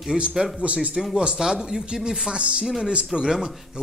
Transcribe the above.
Eu espero que vocês tenham gostado e o que me fascina nesse programa é o